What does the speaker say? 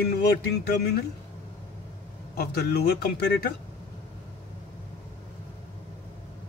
Inverting terminal of the lower comparator.